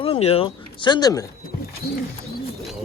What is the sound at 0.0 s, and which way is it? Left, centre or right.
Speech, centre.